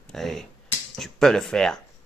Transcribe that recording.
Allez, tu peux le faire.